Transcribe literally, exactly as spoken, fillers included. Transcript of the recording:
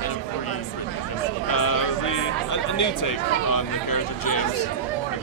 Kind of re, uh, re a, a new take on the character James.